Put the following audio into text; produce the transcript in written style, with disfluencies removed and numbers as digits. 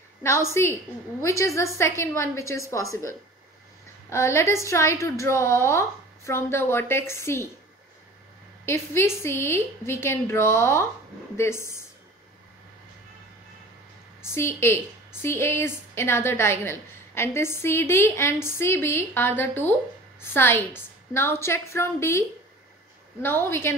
Now see which is the second one which is possible. Let us try to draw from the vertex C. If we see, we can draw this CA. CA is another diagonal, and this CD and CB are the two sides. Now check from D. Now we can